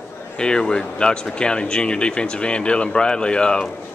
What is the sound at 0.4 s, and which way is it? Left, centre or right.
Speech, centre.